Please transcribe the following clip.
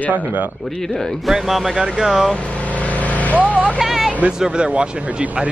Talking about? What are you doing? Right, Mom, I got to go. Oh, okay. Liz is over there washing her Jeep. I didn't